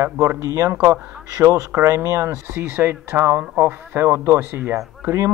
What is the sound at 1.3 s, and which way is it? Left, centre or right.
Speech, right.